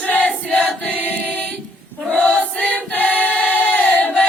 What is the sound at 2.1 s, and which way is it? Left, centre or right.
Choir, centre.